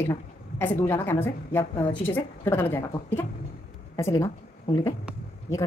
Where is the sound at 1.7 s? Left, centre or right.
Left.